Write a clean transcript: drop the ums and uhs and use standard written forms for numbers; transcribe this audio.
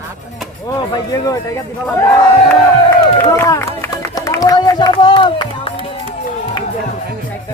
ও ভাই গিয়ে গো টাইগার দি।